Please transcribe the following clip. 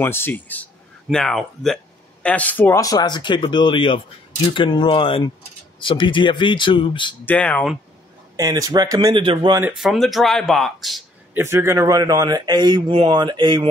A1Cs. Now, the S4 also has the capability of you can run some PTFE tubes down, and it's recommended to run it from the dry box if you're going to run it on an A1, A1C.